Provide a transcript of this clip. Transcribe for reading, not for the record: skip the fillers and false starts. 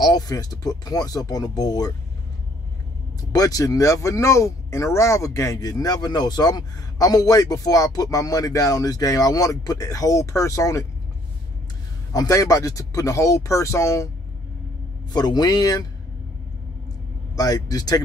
Offense to put points up on the board. But you never know in a rival game. You never know. So I'm gonna wait before I put my money down on this game. I want to put that whole purse on it. I'm thinking about just putting the whole purse on for the win. Like just taking